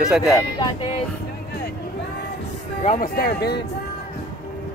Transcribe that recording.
Just like that. You got this. Doing good. You're almost there, Ben.